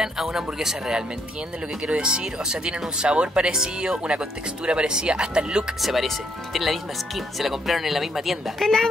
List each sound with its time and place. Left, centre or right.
0.0 s speech: centre
5.8 s speech: centre